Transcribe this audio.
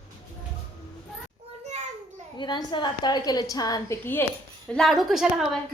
विरांशला रताळ केलं छानपैकी. ये लाडू कशाला हवाय?